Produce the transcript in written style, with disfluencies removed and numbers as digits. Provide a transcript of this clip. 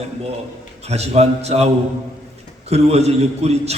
뭐 가시관 자국 그리고 이제 옆구리.